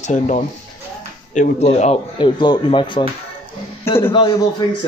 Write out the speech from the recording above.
Turned on, it would blow it out. It would blow up your microphone. An invaluable thing.